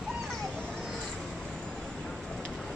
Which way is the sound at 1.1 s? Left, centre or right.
Centre.